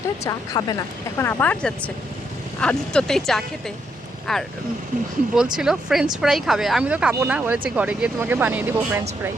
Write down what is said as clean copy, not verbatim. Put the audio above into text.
চা খাবে না, এখন আবার যাচ্ছে আদিত্যতেই চা খেতে। আর বলছিল ফ্রেঞ্চ ফ্রাই খাবে, আমি তো খাবো না, বলেছে ঘরে গিয়ে তোমাকে বানিয়ে দিব ফ্রেঞ্চ ফ্রাই।